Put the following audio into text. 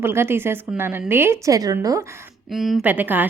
సింపుల్గా తీసేసుకున్నానండి. చెరు రెండు పెద్ద కాస్ట్.